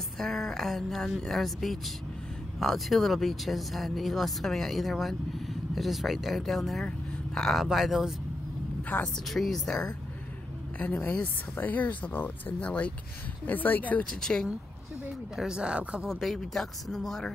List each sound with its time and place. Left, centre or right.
0.2 s speech: centre
8.8 s speech: left
9.3 s speech: centre
10.8 s speech: left
14.2 s speech: centre
15.3 s speech: centre
16.1 s speech: centre